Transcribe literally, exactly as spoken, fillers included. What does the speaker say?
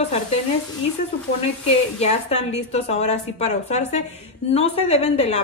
Sartenes y se supone que ya están listos ahora sí para usarse. No se deben de lavar.